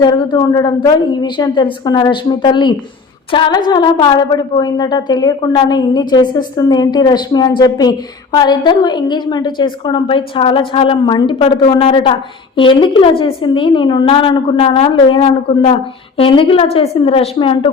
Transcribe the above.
జరుగుతూ ఉండడంతో ఈ విషయం తెలుసుకున్న రష్మి తల్లి చాలా చాలా బాధపడిపోయిందట. తెలియకుండానే ఇన్ని చేసేస్తుంది ఏంటి రష్మి అని చెప్పి వారిద్దరూ ఎంగేజ్మెంట్ చేసుకోవడంపై చాలా చాలా మండిపడుతూ ఉన్నారట. ఎందుకు ఇలా చేసింది, నేనున్నాననుకున్నానా లేననుకుందా, ఎందుకు ఇలా చేసింది రష్మి అంటూ.